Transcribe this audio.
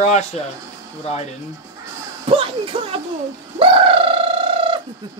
Asha Raiden. Button combo!